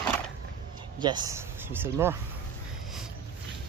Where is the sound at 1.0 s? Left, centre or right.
Centre.